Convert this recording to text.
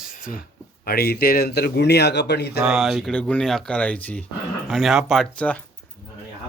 आणि इथे नंतर गुणी आका पण इथे राहायची. हा, इकडे गुन्हे आकारायची. आणि हा पाठचा. आणि हा.